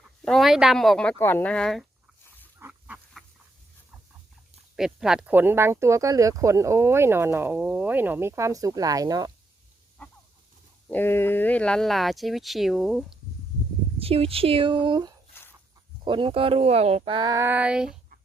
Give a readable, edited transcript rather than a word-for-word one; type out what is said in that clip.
ร้อยดำออกมาก่อนนะคะ เป็ดผลัดขนบางตัวก็เหลือขนโอ้ยหนอหนอโอ้ยหนอมีความสุขหลายเนาะ เอ้ยลันลาชิวชิว ชิวชิว ขนก็ร่วงไป